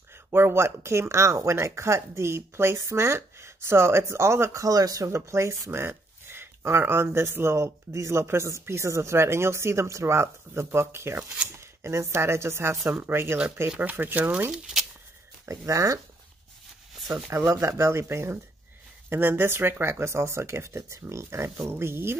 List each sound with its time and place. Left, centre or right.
0.1 s speech: right
5.1 s speech: right
15.4 s speech: right
17.5 s speech: right